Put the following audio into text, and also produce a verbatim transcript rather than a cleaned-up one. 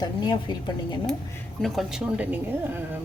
தண்ணியாக ஃபீல் பண்ணிங்கன்னா இன்னும் கொஞ்சோண்டு நீங்கள்.